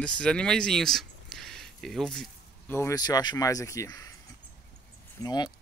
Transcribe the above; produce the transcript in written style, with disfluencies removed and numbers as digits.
Desses animaizinhos. Vamos ver se eu acho mais aqui. Não.